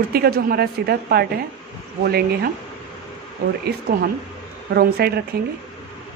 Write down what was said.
कुर्ती का जो हमारा सीधा पार्ट है वो लेंगे हम और इसको हम रॉन्ग साइड रखेंगे।